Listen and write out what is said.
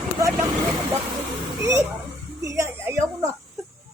Anak ko, anak ko. Eh, hindi na, ayaw ko na.